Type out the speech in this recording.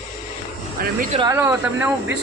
અને મિત્રો, હાલો તમને હું.